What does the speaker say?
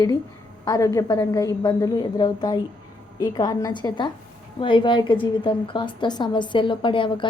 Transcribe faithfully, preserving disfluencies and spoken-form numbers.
ఆరోగ్యపరంగా ఇబ్బందులు ఎదురవుతాయి. ఈ కారణం చేత వైవాహిక జీవితం కాస్త సమస్యల్లో పడే అవకాశం.